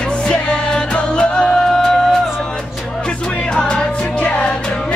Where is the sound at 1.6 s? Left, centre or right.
Centre.